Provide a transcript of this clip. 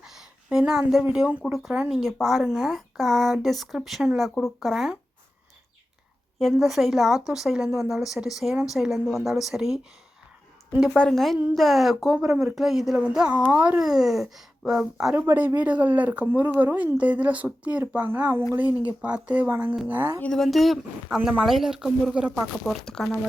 வேணால் அந்த வீடியோவும் கொடுக்குறேன், நீங்கள் பாருங்கள். டிஸ்கிரிப்ஷனில் கொடுக்குறேன். எந்த சைடில், ஆத்தூர் சைட்லேருந்து வந்தாலும் சரி, சேலம் சைட்லேருந்து வந்தாலும் சரி. இங்கே பாருங்கள், இந்த கோபுரம் இருக்குல்ல, இதில் வந்து 6 அறுபடை வீடுகளில் இருக்க முருகரும் இந்த இதில் சுற்றி இருப்பாங்க. அவங்களையும் நீங்கள் பார்த்து வணங்குங்க. இது வந்து அந்த மலையில் இருக்க முருகரை பார்க்க போகிறதுக்கான.